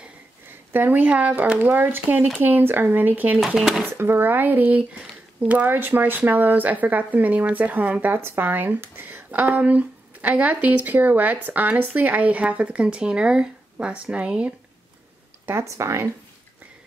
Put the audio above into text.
Then we have our large candy canes, our mini candy canes, variety, large marshmallows. I forgot the mini ones at home. That's fine. I got these pirouettes. Honestly, I ate half of the container last night. That's fine.